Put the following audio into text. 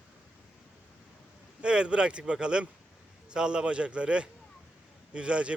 Evet, bıraktık bakalım. Salla bacakları. Güzelce.